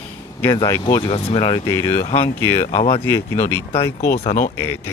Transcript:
現在工事が進められている阪急淡路駅の立体交差の、